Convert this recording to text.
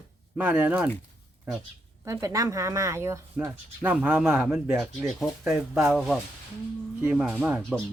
มาแน่นอนครับ เพิ่นไปนำหามาอยู่ นะนำหามามันแบกเลขหกใส่บ่ามาพร้อมขี่ม้ามาบ่ม